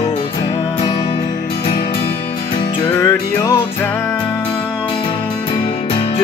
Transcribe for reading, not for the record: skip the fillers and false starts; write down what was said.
Old town, dirty old town.